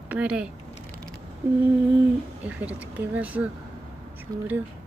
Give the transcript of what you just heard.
Muere. Espérate, ¿qué pasó? Se murió.